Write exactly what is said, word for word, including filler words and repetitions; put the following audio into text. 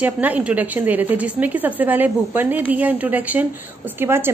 अपना इंट्रोडक्शन दे रहे थे, जिसमें कि सबसे पहले भूपन ने दिया इंट्रोडक्शन, उसके बाद।